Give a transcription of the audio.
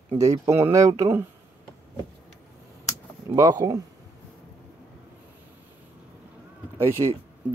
De ahí pongo neutro, bajo. Ahí sí.